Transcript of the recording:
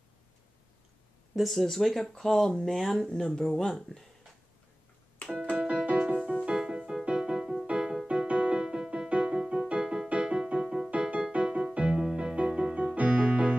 This is Wake Up Call Man number 1.